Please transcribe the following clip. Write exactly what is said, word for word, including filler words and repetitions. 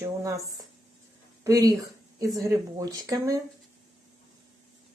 У нас пиріг із грибочками.